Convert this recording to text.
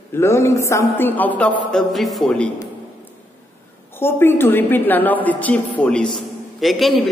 Learning something out of every folly, hoping to repeat none of the cheap follies. Again, he will.